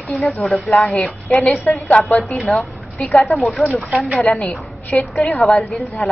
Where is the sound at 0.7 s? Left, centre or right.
Left.